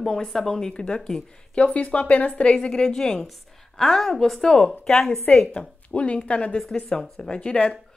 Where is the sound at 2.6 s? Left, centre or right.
Left.